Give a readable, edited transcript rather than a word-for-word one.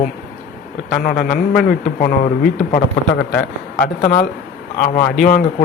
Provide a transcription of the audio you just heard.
தன்னோட நண்பன் விட்டு போன ஒரு வீட்டு பாட புத்தகத்தை அடுத்த நாள் அவன் அடி வாங்கக்கூடாது.